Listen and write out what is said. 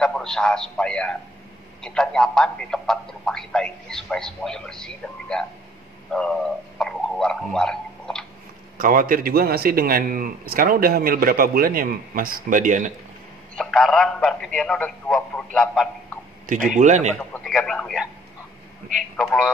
Berusaha supaya kita nyaman di tempat rumah kita ini, supaya semuanya bersih dan tidak perlu keluar-keluar gitu. Khawatir juga nggak sih dengan sekarang udah hamil berapa bulan ya Mas, Mbak Diana? Sekarang berarti Diana udah 28 minggu. 7 bulan ya? 23 minggu ya?